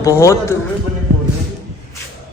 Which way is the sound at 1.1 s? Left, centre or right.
Right.